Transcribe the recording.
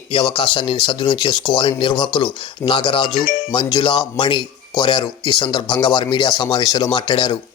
ఈ అవకాశాన్ని సద్వినియోగం చేసుకోవాలని నిర్వాహకులు నాగరాజు, మంజుల, మణి కోరారు. ఈ సందర్భంగా వారు మీడియా సమావేశంలో మాట్లాడారు.